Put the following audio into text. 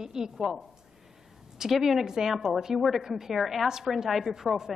Equal. To give you an example, if you were to compare aspirin to ibuprofen,